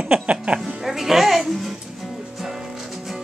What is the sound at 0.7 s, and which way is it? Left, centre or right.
Music, centre.